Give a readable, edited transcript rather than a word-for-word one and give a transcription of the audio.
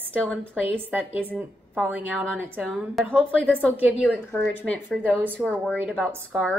Still in place that isn't falling out on its own. But hopefully this will give you encouragement for those who are worried about scars.